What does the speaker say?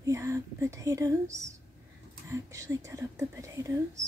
We have potatoes. I actually cut up the potatoes.